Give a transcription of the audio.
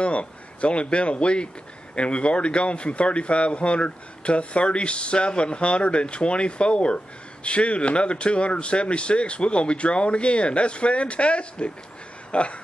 It's only been a week, and we've already gone from 3,500 to 3,724. Shoot, another 276, we're going to be drawing again. That's fantastic.